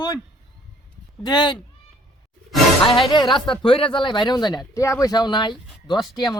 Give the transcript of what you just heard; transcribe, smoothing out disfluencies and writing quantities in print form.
দেন। High high রে, রাস্তা ফইরা জ্বালাই বাইরেও যায় না, টিয়া পয়সাও নাই, 10 টিয়া।